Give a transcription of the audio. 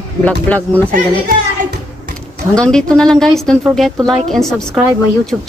Vlog-vlog muna sandali. Hanggang dito na lang, guys. Don't forget to like and subscribe my YouTube.